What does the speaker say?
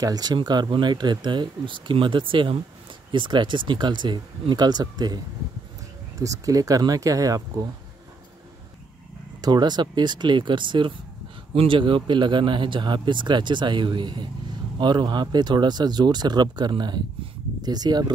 Calcium carbonite रहता है, उसकी मदद से हम ये स्क्रैचेस निकाल सकते हैं। तो इसके लिए करना क्या है, आपको थोड़ा सा पेस्ट लेकर सिर्फ उन जगहों पे लगाना है जहाँ पे स्क्रैचेस आए हुए हैं और वहाँ पे थोड़ा सा ज़ोर से रब करना है। जैसे आप